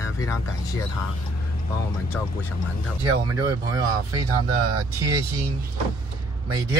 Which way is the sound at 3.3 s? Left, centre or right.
Centre.